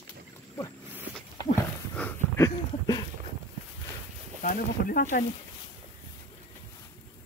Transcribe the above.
Sana pun boleh makan ni.